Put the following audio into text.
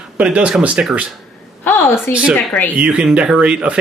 But it does come with stickers. Oh, so you can decorate. You can decorate a